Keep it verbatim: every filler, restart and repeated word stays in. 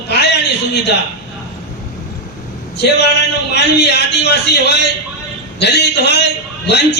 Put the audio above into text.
પાયાની સુવિધા. છેવાડાનો માનવી આદિવાસી હોય, દલિત હોય, વંચિત.